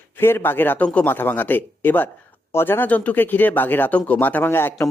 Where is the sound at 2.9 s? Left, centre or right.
Left.